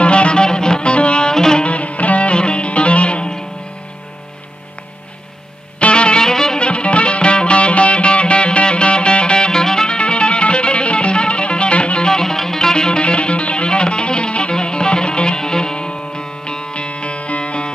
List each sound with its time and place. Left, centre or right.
0.0 s music: left
1.3 s music: centre
1.6 s music: left
5.8 s music: left
6.2 s music: left
6.6 s music: left
9.8 s music: left
12.1 s music: left